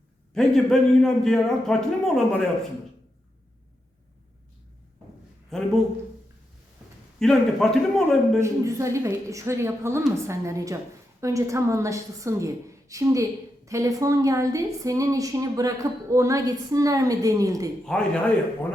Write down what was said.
Peki ben ilan diğer AK Partili mi olan bana yapsınlar? Yani bu İlan ki partili mi olayım ben? Şimdi Düz Ali Bey, şöyle yapalım mı senden ricam? Önce tam anlaşılsın diye. Şimdi telefon geldi, senin işini bırakıp ona gitsinler mi denildi? Hayır hayır. Ona.